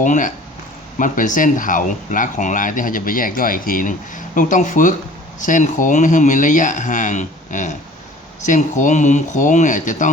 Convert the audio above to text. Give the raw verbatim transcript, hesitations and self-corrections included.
งเนี่ย มันเป็นเส้นเถาหลักของลายที่เขาจะไปแยกย่อยอีกทีนึงลูกต้องฝึกเส้นโค้งนี่ให้มีระยะห่างเออ เส้นโค้งมุมโค้งเนี่ยจะต้อง